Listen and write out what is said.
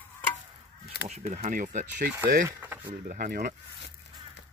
Just wash a bit of honey off that sheet there. A little bit of honey on it.